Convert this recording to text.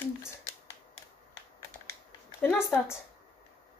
Wen ist das?